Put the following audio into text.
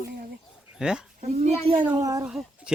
હે? નિત્યાનો વારો.